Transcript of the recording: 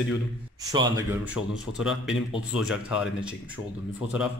Ediyordum. Şu anda görmüş olduğunuz fotoğraf benim 30 Ocak tarihinde çekmiş olduğum bir fotoğraf.